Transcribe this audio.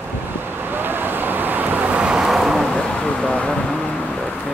घर के बाहर हम बैठे।